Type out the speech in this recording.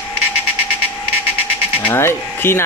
Đấy, khi nào.